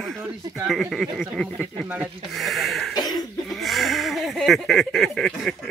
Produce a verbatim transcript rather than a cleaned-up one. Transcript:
Torishika.